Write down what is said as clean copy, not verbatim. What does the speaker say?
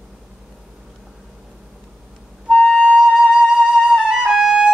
(no speech)